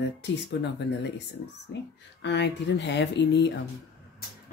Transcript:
A teaspoon of vanilla essence. I didn't have any.